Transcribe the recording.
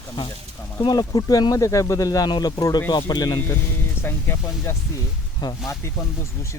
कमी जास्त प्रमाणात. तुम्हाला फुटव्यांमध्ये काय बदल जाणवला प्रोडक्ट वापरल्यानंतर? फुटव्यांची संख्या पण जास्ती आहे. माती पण भुसभुशीत.